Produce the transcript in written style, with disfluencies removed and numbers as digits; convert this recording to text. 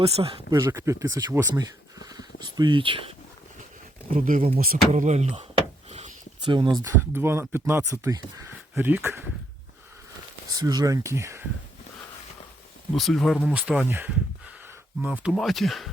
Пижик 5008 стоїть. Продивимося паралельно. Це у нас 15 рік. Свіженький. Досить в гарному стані. На автоматі.